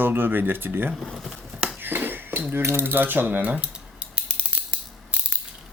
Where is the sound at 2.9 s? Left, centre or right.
Right.